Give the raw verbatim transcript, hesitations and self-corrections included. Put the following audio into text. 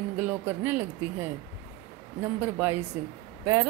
Glow करने लगती है। नंबर बाईस, पैरों।